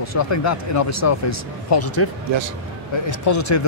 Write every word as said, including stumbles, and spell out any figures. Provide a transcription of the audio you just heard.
So I think that in of itself is positive. Yes. It's positive.